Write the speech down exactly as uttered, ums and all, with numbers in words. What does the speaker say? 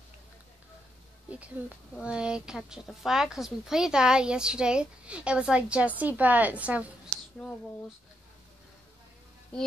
We can play Capture the Flag because we played that yesterday. It was like Jesse, but instead of snowballs.